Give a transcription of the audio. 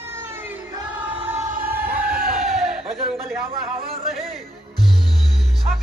बजरंग बली हवा हवा रही।